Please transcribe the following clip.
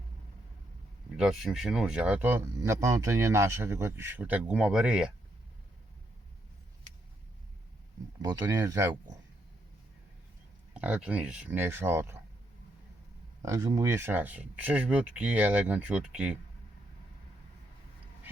Widocznie mi się nudzi, ale to na pewno to nie nasze, tylko jakieś te gumowe ryje. Bo to nie jest z Ełku. Ale to nic, mniejsza o to. Także mówię jeszcze raz, trzeźwiutki, eleganciutki.